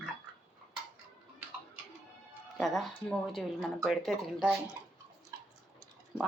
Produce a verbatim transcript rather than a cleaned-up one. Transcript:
కదా. మూగజీవులు మనం పెడితే తింటాయి.